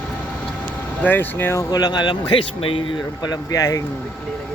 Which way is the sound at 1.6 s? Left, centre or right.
Left.